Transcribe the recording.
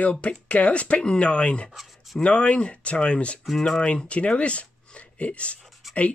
We'll pick, let's pick 9. 9 times 9. Do you know this? It's